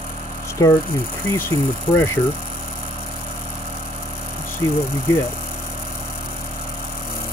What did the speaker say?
Start increasing the pressure. Let's see what we get.